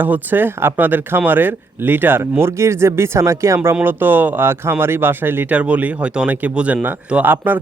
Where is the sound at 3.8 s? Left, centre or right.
Right.